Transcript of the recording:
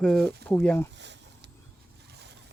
เภอภูเวียง